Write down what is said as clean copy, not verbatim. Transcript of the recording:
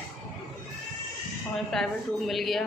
हमें private room मिल गया।